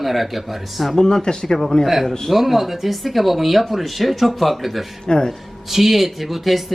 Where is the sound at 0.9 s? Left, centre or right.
Left.